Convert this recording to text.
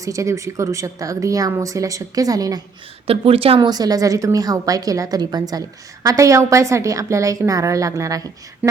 दिवशी करू शकता. अगदी या अमावस्येला शक्य झाले नाही तर पुढच्या अमावस्येला जरी तुम्ही हा उपाय केला तरी पण चालेल. आता या उपायासाठी आपल्याला एक नारळ लागणार आहे.